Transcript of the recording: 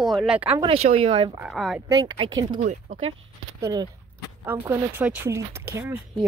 Like, I'm gonna show you. I think I can do it. Okay, I'm gonna try to leave the camera here.